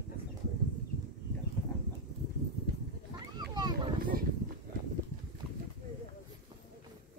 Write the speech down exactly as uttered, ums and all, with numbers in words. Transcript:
Yang terangkat.